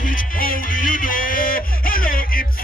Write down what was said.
How do you do? Hello, Ipswich.